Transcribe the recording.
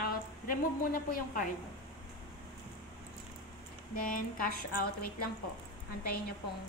Out. Remove muna po yung card. Then, cash out. Wait lang po. Antayin nyo pong